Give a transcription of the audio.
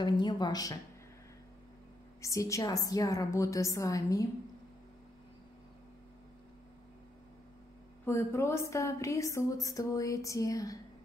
Не ваши. Сейчас я работаю с вами. Вы просто присутствуете.